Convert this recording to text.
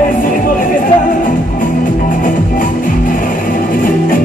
Ritmo de fiesta.